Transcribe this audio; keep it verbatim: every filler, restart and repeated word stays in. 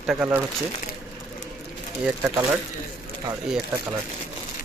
একটা কালার হচ্ছে এই একটা কালার আর এই একটা কালার।